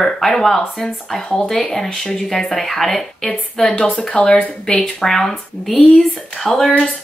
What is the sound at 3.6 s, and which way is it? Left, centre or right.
Speech, left.